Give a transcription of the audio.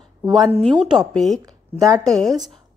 One new topic, that is